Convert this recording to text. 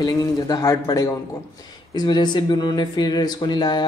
खेलेंगे नहीं, ज़्यादा हार्ड पड़ेगा उनको, इस वजह से भी उन्होंने फिर इसको नहीं लाया।